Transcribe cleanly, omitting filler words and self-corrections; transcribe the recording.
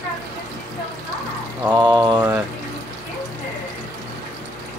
Oh.